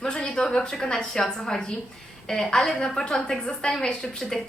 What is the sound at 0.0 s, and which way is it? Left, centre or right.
A woman's voice, centre.